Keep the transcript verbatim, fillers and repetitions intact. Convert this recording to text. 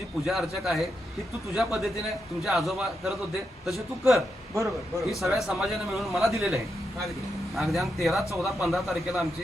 पूजा अर्चक आहे ही तू तुझ्या पद्धतीने तुमचे आजोबा करत होते तसे तू कर. बरोबर बरोबर ही सगळ्या समाजाने मिळून मला दिलेलं आहे. अगदी. अगदी. आणि तेरा, चौदा, पंधरा तारखेला आमची.